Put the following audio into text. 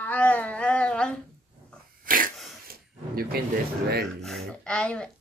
You can dance well.